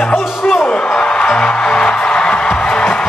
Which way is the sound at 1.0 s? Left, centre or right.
Left.